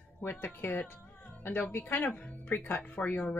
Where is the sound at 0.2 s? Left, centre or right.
Left.